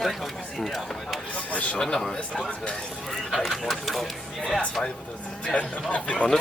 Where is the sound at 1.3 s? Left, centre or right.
Left.